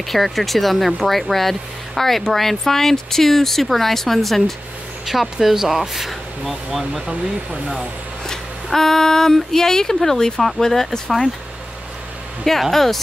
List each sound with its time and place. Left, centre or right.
0.1 s speech: centre
8.7 s speech: centre
12.7 s speech: centre